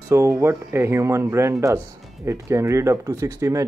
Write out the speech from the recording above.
So what a human brain does? It can read up to 60 images.